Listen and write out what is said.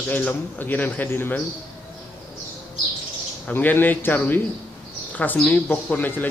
Ay lam ak yeneen xeet yu ni mel. Xam ngeen ne car wi xas mi bokkoon na ci.